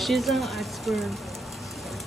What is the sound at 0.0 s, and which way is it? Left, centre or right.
Speech, centre.